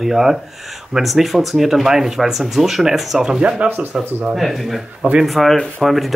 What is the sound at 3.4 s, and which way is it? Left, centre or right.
Speech, right.